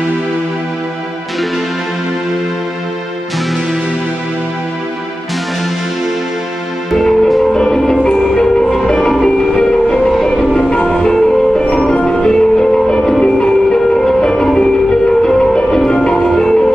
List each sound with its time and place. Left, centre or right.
6.9 s music: centre
9.5 s music: left